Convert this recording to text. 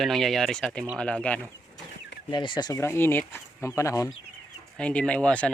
Nangyayari sa ating mga alaga, no? Dahil sa sobrang init ng panahon ay hindi maiwasan.